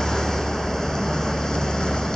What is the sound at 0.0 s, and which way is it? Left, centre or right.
Vehicle, centre.